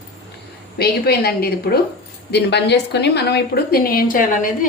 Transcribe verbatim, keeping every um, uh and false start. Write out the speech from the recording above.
వేగిపోయిందండి ఇది. ఇప్పుడు దీన్ని బంద్ చేసుకొని మనం ఇప్పుడు దీన్ని ఏం చేయాలనేది.